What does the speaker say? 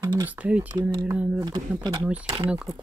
Ну, ставить ее, наверное, надо будет на подносике на каком.